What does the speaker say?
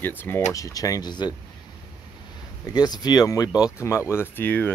Gets more, she changes it. I guess a few of them, we both come up with a few.